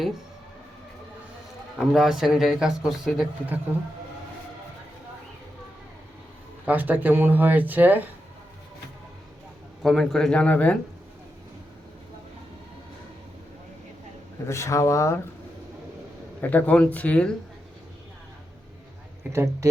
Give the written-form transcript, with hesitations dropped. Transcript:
আমরা স্যানিটারি কাজ করছি, দেখতে থাকুন কাজটা কেমন হয়েছে, কমেন্ট করে জানাবেন। এটা শাওয়ার, এটা কনসিল, এটা।